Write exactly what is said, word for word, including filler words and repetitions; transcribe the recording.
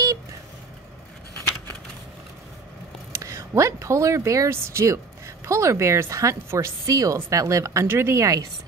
What polar bears do. Polar bears hunt for seals that live under the ice.